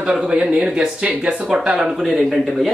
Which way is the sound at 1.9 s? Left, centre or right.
Centre.